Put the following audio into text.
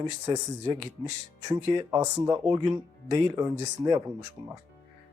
Sessizce gitmiş. Çünkü aslında o gün değil, öncesinde yapılmış bunlar.